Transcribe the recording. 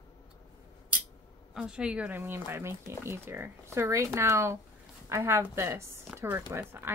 I'll show you what I mean by making it easier. So right now I have this to work with.